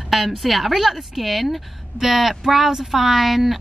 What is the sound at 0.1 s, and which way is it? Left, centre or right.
A woman's voice, centre.